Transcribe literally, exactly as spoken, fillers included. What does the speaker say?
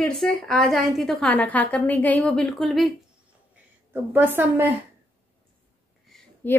फिर से आज आई थी तो खाना खा कर नहीं गई वो बिल्कुल भी। तो बस अब मैं ये।